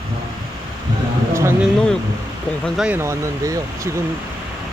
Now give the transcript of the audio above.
창녕농협 공판장에 나왔는데요. 지금